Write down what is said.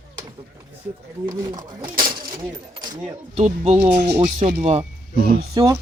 Сетка не вынимается. Нет, нет. Тут було ось два. Все.